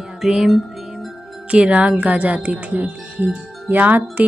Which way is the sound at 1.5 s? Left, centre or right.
Right.